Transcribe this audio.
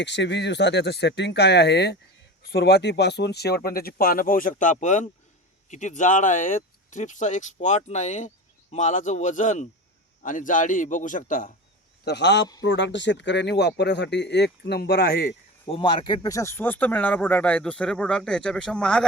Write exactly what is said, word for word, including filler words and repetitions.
एकशे वीस दिवसात याचं सेटिंग काय आहे, सुरुवातीपासून शेवटपर्यंत त्याची पानं पाहू शकता आपण, किती जाड आहे. थ्रिप्सचा एक स्पॉट नाही. मालाचं वजन आणि जाडी बघू शकता. तर हा प्रोडक्ट शेतकऱ्यांनी वापरण्यासाठी एक नंबर आहे व मार्केटपेक्षा स्वस्त मिळणारा प्रोडक्ट आहे. दुसरे प्रोडक्ट ह्याच्यापेक्षा महाग.